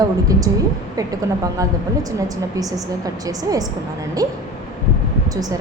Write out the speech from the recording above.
ఉడికించి పెట్టుకున్న బంగాళదుంపలు చిన్న చిన్న పీసెస్గా కట్ చేసి వేసుకున్నానండి. చూసారు.